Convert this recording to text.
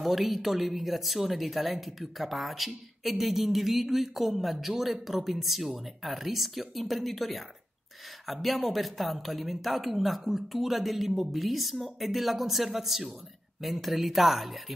Favorito l'emigrazione dei talenti più capaci e degli individui con maggiore propensione al rischio imprenditoriale. Abbiamo pertanto alimentato una cultura dell'immobilismo e della conservazione, mentre l'Italia